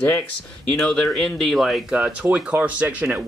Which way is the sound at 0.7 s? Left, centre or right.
Centre.